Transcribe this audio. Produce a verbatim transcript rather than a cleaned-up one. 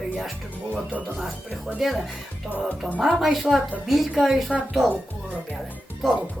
Я ще було, то до нас приходили, то, то мама йшла, то білька йшла, толку робили. Толку.